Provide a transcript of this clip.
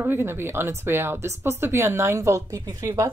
Probably going to be on its way out. This is supposed to be a 9 volt PP3 battery.